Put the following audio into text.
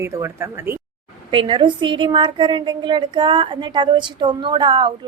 ചെയ്ത് കൊടുത്താൽ മതി. പിന്നെ ഒരു CD marker ഉണ്ടെങ്കിൽ എടുക്കുക. എന്നിട്ട് അത് വെച്ചിട്ട് ഒന്നുകൂടെ ആ.